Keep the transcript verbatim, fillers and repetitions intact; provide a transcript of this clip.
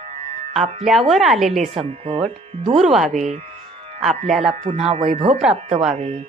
आपल्यावर आलेले संकट दूर व्हावे, आपल्याला पुन्हा वैभव प्राप्त व्हावे.